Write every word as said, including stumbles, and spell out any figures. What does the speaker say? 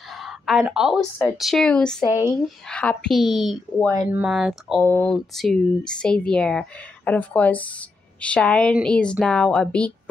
And also to say happy one month old to Xavier. And of course, Shine is now a big